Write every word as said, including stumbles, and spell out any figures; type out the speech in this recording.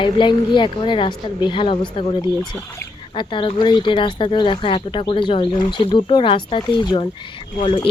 Pipe line গিয়ে একেবারে রাস্তার বেহাল অবস্থা করে দিয়েছে। আর তার উপরে ইটের রাস্তাতেও দেখো এতটা করে জল জমেছে, দুটো রাস্তাতেই জল। বলো।